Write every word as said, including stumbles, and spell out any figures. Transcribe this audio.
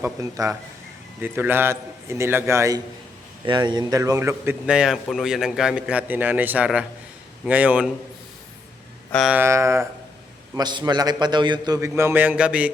Papunta. Dito lahat inilagay. Ayan, yung dalawang lupid na yan, puno yan ng gamit lahat ni Nanay Sara. Ngayon, ah, mas malaki pa daw yung tubig mamayang gabi.